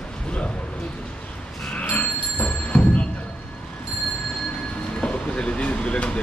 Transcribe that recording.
শক্তিশালী জিনিসগুলো কিন্তু।